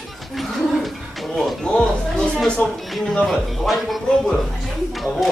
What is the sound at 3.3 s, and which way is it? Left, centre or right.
Speech, centre.